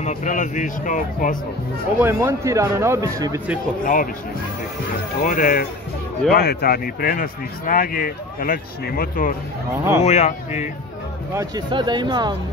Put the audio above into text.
Prelaziš kao po asfaltu. Ovo je montirano na obični bicikl. Na obični bicikl. Ovdje je planetarni prenosnik snage, električni motor, struja i... Znači sada imam